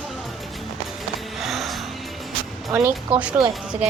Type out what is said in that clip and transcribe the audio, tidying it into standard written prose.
অনেক কষ্ট লাগতেছে।